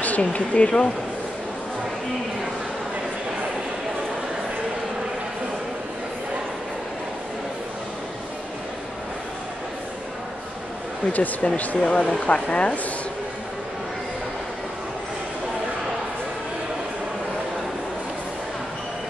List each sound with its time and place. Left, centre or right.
0.0 s speech: left
11.1 s speech: left
11.8 s speech: left